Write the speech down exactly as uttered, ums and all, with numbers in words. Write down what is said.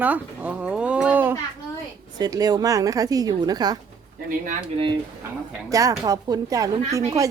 เนาะโอ้โห ตักเลย เสร็จเร็วมากนะคะที่อยู่นะคะ ยังนี้น้ำอยู่ในถังน้ำแข็ง จ้าขอบคุณจ้าลุงจิมค่อย